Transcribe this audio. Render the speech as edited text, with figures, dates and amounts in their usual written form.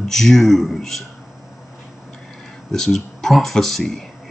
Jews. This is prophecy.